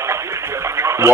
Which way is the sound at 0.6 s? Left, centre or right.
Right.